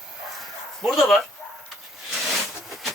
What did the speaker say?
Burada var.